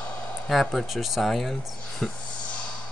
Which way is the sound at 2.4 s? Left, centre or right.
Centre.